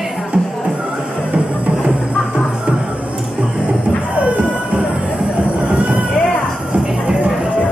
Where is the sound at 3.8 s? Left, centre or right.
Right.